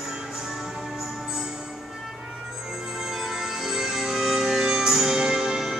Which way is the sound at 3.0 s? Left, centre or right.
Centre.